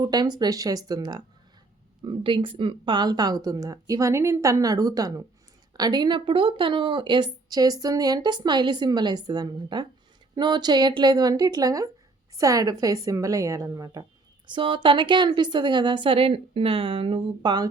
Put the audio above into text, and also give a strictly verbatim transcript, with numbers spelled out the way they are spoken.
Two times brush చేస్తుందా? Drinks, పాలు తాగుతుందా? ఇవన్నీ నేను తనని అడుగుతాను. అడిగినప్పుడు తను ఎస్ చేస్తుంది అంటే స్మైలీ సింబల్ వేస్తుంది అనమాట. నో, చేయట్లేదు అంటే ఇట్లాగా sad face symbol వేయాలన్నమాట. సో తనకే అనిపిస్తుంది కదా, సరే నా నువ్వు పాలు.